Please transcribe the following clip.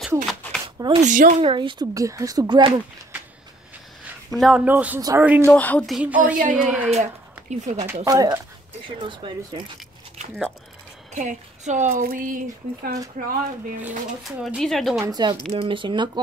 Too. When I was younger, I used to grab them. But now, no, since I already know how dangerous. Oh yeah. You forgot those. Oh, yeah. You sure no spiders there? No. Okay, so we found Claw, very well. So these are the ones that we're missing. Knuckle.